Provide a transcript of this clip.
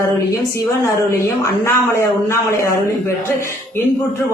அருளையும் சிவன் அருளையும் அண்ணாமலையார் உண்ணாமலையார் அருளையும் பெற்று இன்புற்று.